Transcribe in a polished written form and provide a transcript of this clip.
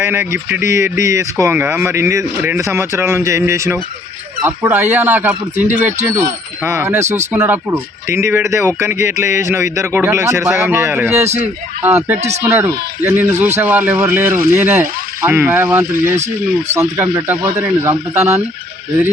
ఆయన gift deed చేసుకోగా మరి ఇన్ని 2 సంవత్సరాల నుంచి ఏం చేసినావు? అప్పుడు అయ్యా నాకు అప్పుడు తిండి పెట్టిండు, బాగానే చూసుకున్నాడు అప్పుడు. తిండి పెడితే ఒక్కనికి ఎట్లా చేసినావు? ఇద్దరు కొడుకులకు చెరసగం చేయాలి. చేసి పెట్టించుకున్నాడు. ఇక నిన్ను చూసే వాళ్ళు ఎవరు లేరు, నేనే అని భయవంతులు చేసి నువ్వు సంతకం పెట్టకపోతే నేను చంపుతానని. బెదిరి.